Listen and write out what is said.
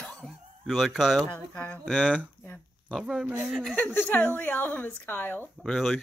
You like Kyle? I like Kyle. Yeah? Yeah. All right, man. The title of the album is Kyle. Really?